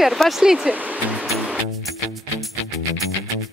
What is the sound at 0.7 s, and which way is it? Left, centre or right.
Speech, centre.